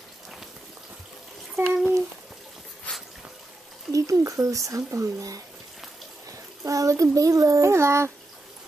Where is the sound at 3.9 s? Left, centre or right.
Right.